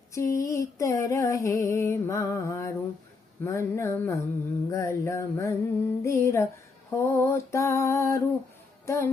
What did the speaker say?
ચિત્ત રહે મારું, મન મંગલ મંદિર હો તારું. તન.